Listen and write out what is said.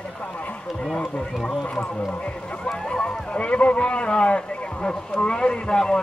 Wonderful, wonderful. Abel Barnhart just shredding that one.